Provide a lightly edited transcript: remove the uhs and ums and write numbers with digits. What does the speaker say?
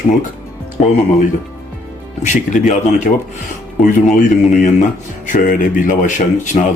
Saçmalık olmamalıydı. Bu şekilde bir Adana kebap uydurmalıydım bunun yanına. Şöyle bir lavaşın içine.